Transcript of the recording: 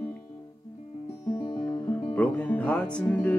Broken hearts and